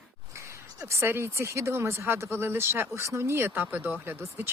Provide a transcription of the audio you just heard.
В серії цих відео ми згадували лише основні етапи догляду.